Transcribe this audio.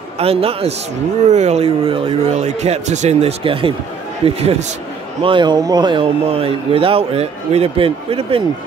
And that has really, really, really kept us in this game, because my oh my oh my, without it, we'd have been.